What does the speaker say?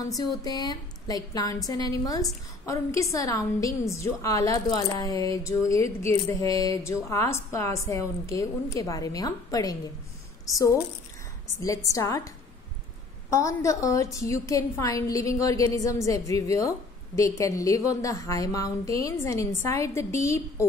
से होते हैं, like plants and animals, और उनके सराउंडिंग्स जो आला द्वाला है, जो इर्द गिर्द है, जो आस पास है उनके बारे में हम पढ़ेंगे। So let's start. On the earth you can find living organisms everywhere. They can live on the high mountains and inside the deep